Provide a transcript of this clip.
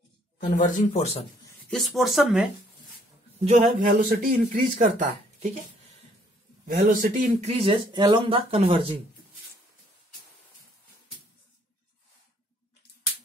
Converging portion, इस portion में जो है वेलोसिटी इंक्रीज करता है, ठीक है, velocity increases along the converging.